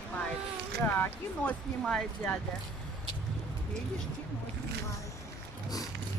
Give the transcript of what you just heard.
Снимает. Да, кино снимает дядя. Видишь, кино снимает.